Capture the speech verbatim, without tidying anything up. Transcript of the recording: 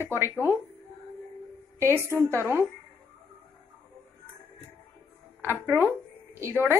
குறைக்கும், டேஸ்ட்டும் தரும். அப்புறம் இதோட.